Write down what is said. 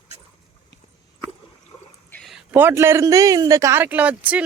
போட்டில் இருந்து இந்த காரைக்குள்ள வச்சு.